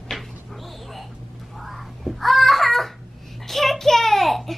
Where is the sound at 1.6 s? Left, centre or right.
Centre.